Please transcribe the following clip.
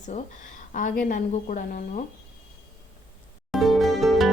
ಹಾಗೆ ನನಗೂ ಕೂಡ.